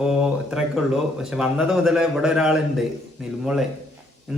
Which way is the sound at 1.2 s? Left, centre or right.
Centre.